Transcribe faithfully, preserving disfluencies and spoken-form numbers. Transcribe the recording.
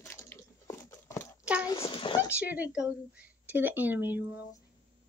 Guys, make sure to go to the animated world.